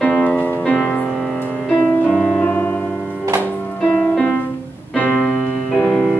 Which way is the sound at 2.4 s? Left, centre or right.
Left.